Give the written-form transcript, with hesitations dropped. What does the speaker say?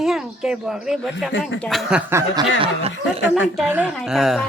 แห้งแกบอกเลยเบิดกำลังใจ เบิดแห้ง เบิดกำลังใจเลยให้ เออ